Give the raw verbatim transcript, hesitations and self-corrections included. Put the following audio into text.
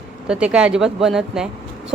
तर ते काय अजिबात बनत नाही.